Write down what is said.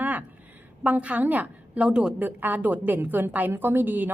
ากๆ บางครั้งเนี่ยเราโดดเด่นเกินไปมันก็ไม่ดีเนาะ